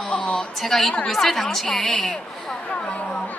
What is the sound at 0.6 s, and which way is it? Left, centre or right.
A woman's voice, centre.